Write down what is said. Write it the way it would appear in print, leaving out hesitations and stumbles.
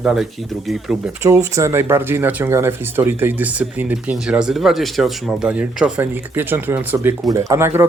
Dalekiej drugiej próby. W czołówce najbardziej naciągane w historii tej dyscypliny 5 razy 20 otrzymał Daniel Czofenik, pieczętując sobie kulę. A nagrodę